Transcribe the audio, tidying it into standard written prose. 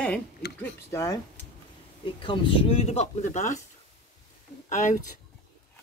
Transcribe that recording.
Then it drips down, it comes through the bottom of the bath, out.